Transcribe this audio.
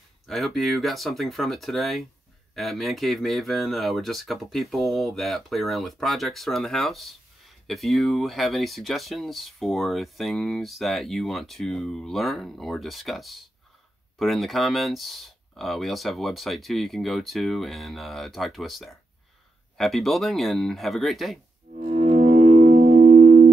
I hope you got something from it today. At Man Cave Maven, we're just a couple people that play around with projects around the house. If you have any suggestions for things that you want to learn or discuss, put it in the comments. We also have a website too you can go to and talk to us there. Happy building and have a great day.